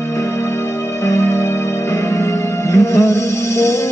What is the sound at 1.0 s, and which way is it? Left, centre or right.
Music, left.